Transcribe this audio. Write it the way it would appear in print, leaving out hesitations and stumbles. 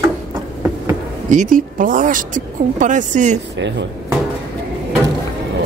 E de plástico, parece ferro.